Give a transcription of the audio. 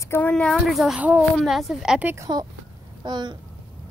Going down, there's a whole massive epic hole.